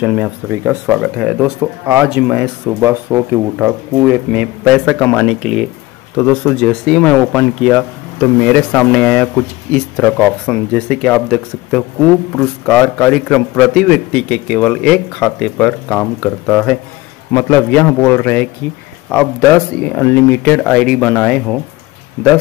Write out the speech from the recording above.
Channel में आप सभी का स्वागत है। दोस्तों आज मैं सुबह सो के उठा कू ऐप में पैसा कमाने के लिए। तो दोस्तों जैसे ही मैं ओपन किया तो मेरे सामने आया कुछ इस तरह का ऑप्शन, जैसे कि आप देख सकते हो कू पुरस्कार कार्यक्रम प्रति व्यक्ति के केवल एक खाते पर काम करता है। मतलब यह बोल रहे हैं कि आप 10 अनलिमिटेड आईडी बनाए हो, 10।